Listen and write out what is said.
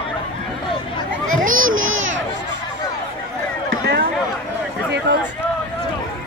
Now, is he a coach?